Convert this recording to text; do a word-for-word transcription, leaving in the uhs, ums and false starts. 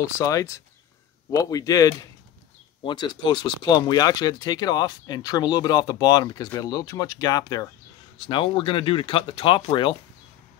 Both sides. What we did, once this post was plumb, we actually had to take it off and trim a little bit off the bottom because we had a little too much gap there. So now what we're gonna do to cut the top rail